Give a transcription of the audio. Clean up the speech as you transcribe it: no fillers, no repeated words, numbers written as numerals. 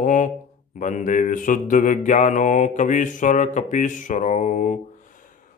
वंदे विशुद्ध विज्ञानो कवीश्वर कपीश्वरो।